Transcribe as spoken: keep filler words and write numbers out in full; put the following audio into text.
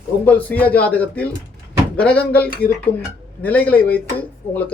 உங்கள் சுய ஜாதகத்தில் கிரகங்கள் இருக்கும் நிலைகளை வைத்து உங்களுக்கு.